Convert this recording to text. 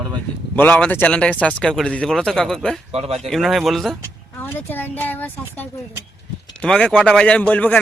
বলো আমাদের চ্যানেলটাকে সাবস্ক্রাইব করে দিতে, বলো তো কাকু একবার। ইমরান ভাই বলো তো। আমাদের চ্যানেলটা একবার সাবস্ক্রাইব করে দেবে। তোমাকে কটা বাজে আমি বলবো কেন?